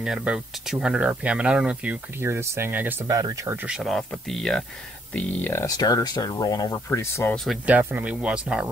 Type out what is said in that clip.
At about 200 RPM, and I don't know if you could hear this thing. I guess the battery charger shut off, but the starter started rolling over pretty slow, so it definitely was not